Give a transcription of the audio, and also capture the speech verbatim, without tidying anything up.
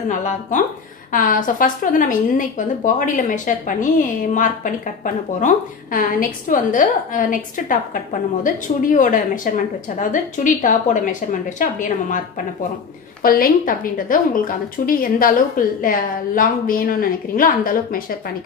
நல்லாயிருக்கும். So first வந்து நம்ம இன்னைக்கு வந்து பாடியில் மெஷர் பண்ணி மார்க் பண்ணி கட் பண்ண போகிறோம். நெக்ஸ்ட் வந்து next top cut பண்ணும்போது சுடியோட மெஷர்மெண்ட் வச்சு, அதாவது சுடி டாப்போட மெஷர்மெண்ட் வச்சு அப்படியே நம்ம மார்க் பண்ண போகிறோம். இப்போ லென்த் அப்படின்றது உங்களுக்கு அந்த சுடி எந்த அளவுக்கு லாங் வேணும்னு நினைக்கிறீங்களோ அந்த அளவுக்கு மெஷர் பண்ணி.